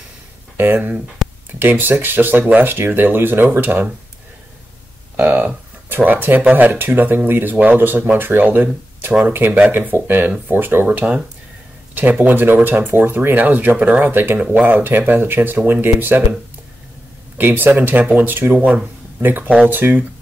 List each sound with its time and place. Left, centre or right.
0.6 s speech: right
5.1 s speech: right
17.4 s speech: right
18.7 s a sound: centre
19.2 s speech: right